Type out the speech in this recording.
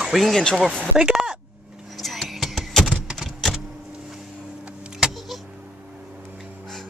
We can get in trouble for. Wake up! I'm tired.